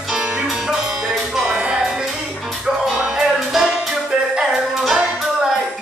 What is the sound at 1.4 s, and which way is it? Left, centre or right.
Music, right.